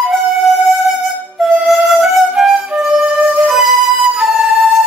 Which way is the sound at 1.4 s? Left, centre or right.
Centre.